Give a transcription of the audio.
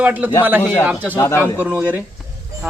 वाटलं तुम्हाला हे आमच्यासोबत काम करून वगैरे?